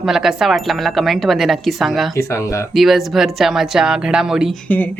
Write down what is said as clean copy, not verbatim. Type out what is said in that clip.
मला कसा वाटला मला कमेंटमध्ये नक्की सांगा. नक्की सांगा. दिवसभरच्या माझ्या घडामोडी.